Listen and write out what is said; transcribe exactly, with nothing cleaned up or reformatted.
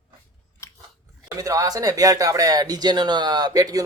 મિત્રો, આ છે ને બેલ્ટ આપણે ડીજે નો પેટીયું.